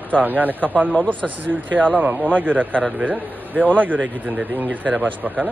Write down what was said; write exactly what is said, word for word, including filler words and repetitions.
Lockdown, yani kapanma olursa sizi ülkeye alamam. Ona göre karar verin ve ona göre gidin dedi İngiltere Başbakanı.